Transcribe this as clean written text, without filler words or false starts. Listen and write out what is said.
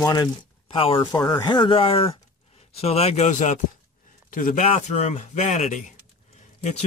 Wanted power for her hairdryer, so that goes up to the bathroom vanity. It's